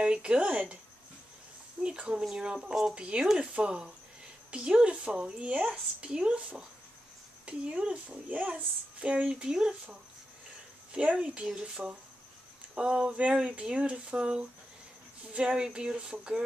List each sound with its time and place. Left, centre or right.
0.0 s a woman's voice: right
1.8 s a woman's voice: centre
9.3 s speech: centre
10.9 s speech: right
13.1 s a woman's voice: right